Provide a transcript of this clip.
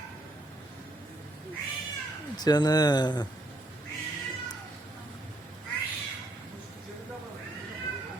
Canım.